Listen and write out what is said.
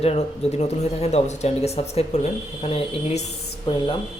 এটা যদি নতুন হয়ে থাকেন তো অবশ্যই চ্যানেলটিকে সাবস্ক্রাইব করবেন। এখানে ইংলিশ করে নিলাম।